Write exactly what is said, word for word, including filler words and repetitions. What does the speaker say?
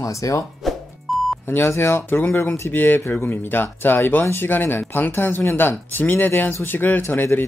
하세요. 안녕하세요. 돌곰별곰티비의 별곰입니다. 자, 이번 시간에는 방탄소년단 지민에 대한 소식을 전해드리도록